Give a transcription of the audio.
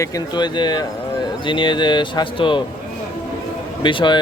কিন্তু এই যে যিনি এই যে স্বাস্থ্য বিষয়ে।